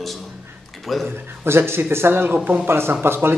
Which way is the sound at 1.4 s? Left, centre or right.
Right.